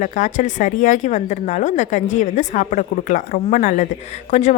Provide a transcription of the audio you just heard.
காய்ச்சல் சரியாகி வந்திருந்தாலும் இந்த கஞ்சியை வந்து சாப்பிட கொடுக்கலாம், ரொம்ப நல்லது. கொஞ்சம்.